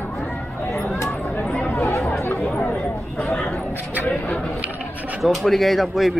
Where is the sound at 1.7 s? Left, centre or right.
Left.